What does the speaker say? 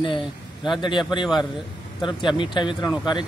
અને રાદડિયા પરિવાર તરફથી આ મીઠાઈ વિતરણનો કાર્યક્રમ.